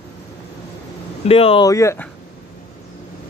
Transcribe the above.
6月。